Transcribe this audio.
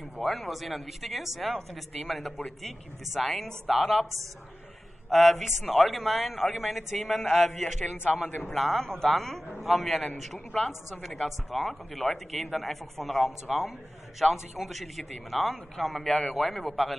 Wollen, was ihnen wichtig ist. Ja, was sind das Themen in der Politik, im Design, Startups, Wissen allgemein, allgemeine Themen. Wir erstellen zusammen den Plan und dann haben wir einen Stundenplan sozusagen für den ganzen Tag und die Leute gehen dann einfach von Raum zu Raum, schauen sich unterschiedliche Themen an. Da haben wir mehrere Räume, wo parallel